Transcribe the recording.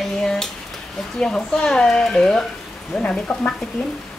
Chiên không có được. Bữa nào đi cốc mắt đi kiếm.